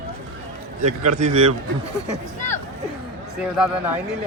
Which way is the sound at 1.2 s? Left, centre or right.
Centre.